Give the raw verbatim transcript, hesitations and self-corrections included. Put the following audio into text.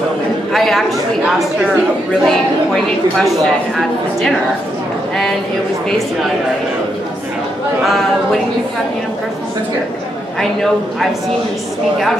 I actually asked her a really poignant question at the dinner, and it was basically like, uh, what do you think about being a personal speaker? I know I've seen you speak out.